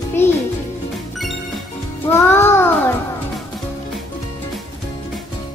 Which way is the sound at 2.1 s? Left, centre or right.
Centre.